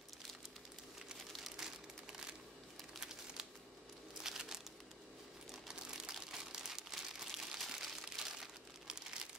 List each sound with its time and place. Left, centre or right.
3.0 s crumpling: centre
4.2 s a sound: centre
5.5 s crumpling: centre